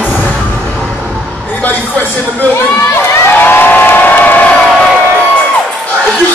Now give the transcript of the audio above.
Anybody fresh in the building? If you